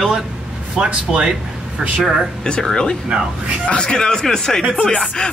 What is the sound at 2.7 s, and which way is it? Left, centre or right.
Speech, centre.